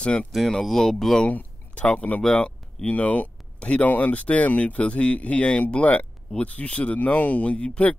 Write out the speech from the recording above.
Sent in a low blow talking about, you know, he don't understand me because he ain't black, which you should have known when you picked.